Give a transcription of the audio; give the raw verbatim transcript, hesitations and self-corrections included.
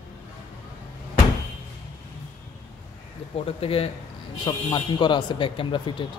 যে পোর্টের থেকে সব মার্কিং করা আছে, back camera fitted.